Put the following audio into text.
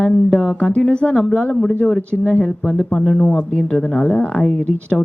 And கண்டினியூஸாக நம்மளால் முடிஞ்ச ஒரு சின்ன ஹெல்ப் வந்து பண்ணணும் அப்படின்றதுனால I reached out.